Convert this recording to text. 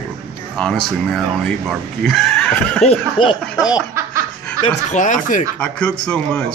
Honestly, man, I don't eat barbecue. That's classic. I cook so much.